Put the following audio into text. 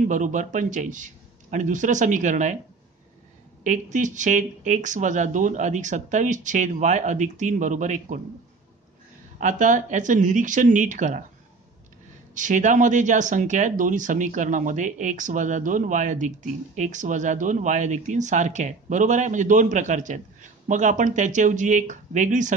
बरोबर 85. आणि दुसरं समीकरण आहे 31 छेद एक्स वजा 2 अधिक 27 छेद वाय अधिक 3 बरोबर 89. आता याचं निरीक्षण नीट करा. छेदामध्ये ज्या संख्या आहेत दोन्ही समीकरणामध्ये एक्स वजा 2 वाय अधिक 3, एक्स वजा 2 वाय अधिक 3 सारख्या आहेत, बरोबर आहे, म्हणजे दोन प्रकारचे आहेत. मग आपण त्याच्याऐवजी एक वेगळी